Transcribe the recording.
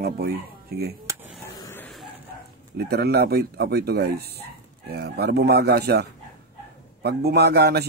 Apoy. Sige. Literal na apoy, apoy to guys. Yan, para bumaga siya. Pag bumaga na siya,